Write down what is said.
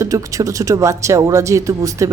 ছোট ছোট বাচ্চা, ওরা যেহেতু বুঝতে